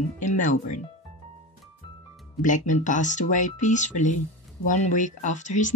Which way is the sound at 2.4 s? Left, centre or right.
Left.